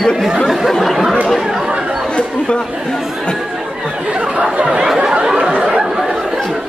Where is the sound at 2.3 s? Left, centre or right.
Centre.